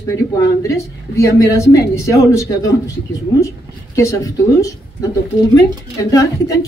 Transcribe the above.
Περίπου άνδρες, διαμοιρασμένοι σε όλους σχεδόν τους οικισμούς, και σε αυτούς, να το πούμε, εντάχθηκαν.